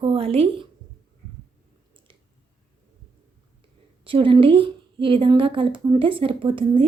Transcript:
చూడండి, ఈ విధంగా కలుపుకుంటే సరిపోతుంది.